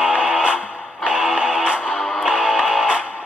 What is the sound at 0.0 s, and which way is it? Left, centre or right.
Music, right.